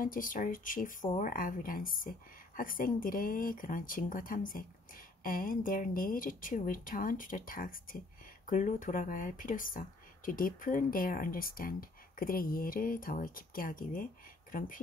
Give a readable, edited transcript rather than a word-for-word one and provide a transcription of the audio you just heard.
Search for evidence, 학생들의 그런 증거 탐색, and their need to return to the text, 글로 돌아가야 할 필요성, to deepen their understand, 그들의 이해를 더 깊게 하기 위해 그런.